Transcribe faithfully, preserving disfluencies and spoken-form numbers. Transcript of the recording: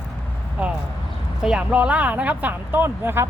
เอ่อสยามลอล่านะครับสามต้นนะครับ